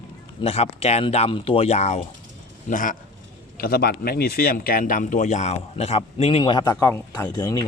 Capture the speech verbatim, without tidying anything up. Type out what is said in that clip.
นะครับ แกนดำตัวยาว นะฮะ กระสะบัดแมกนีเซียมแกนดำตัวยาวนะครับ นิ่งๆไว้ครับตากล้องถ่ายถือนิ่งๆ